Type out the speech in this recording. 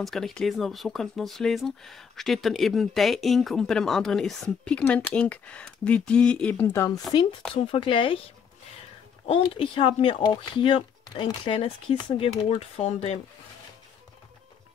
Es gar nicht lesen, aber so könnte man es lesen. Steht dann eben Dye Ink und bei dem anderen ist ein Pigment Ink, wie die eben dann sind zum Vergleich. Und ich habe mir auch hier ein kleines Kissen geholt von dem